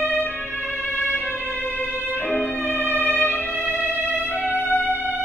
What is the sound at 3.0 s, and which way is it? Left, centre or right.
Music, left.